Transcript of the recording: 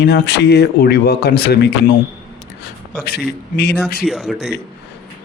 മീനാക്ഷിയെ ഒഴിവാക്കാൻ ശ്രമിക്കുന്നു. പക്ഷേ മീനാക്ഷിയാകട്ടെ.